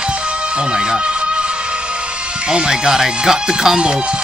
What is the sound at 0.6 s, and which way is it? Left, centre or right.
Music, right.